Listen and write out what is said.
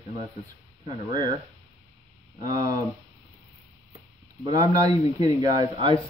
unless it's kind of rare. But I'm not even kidding, guys. I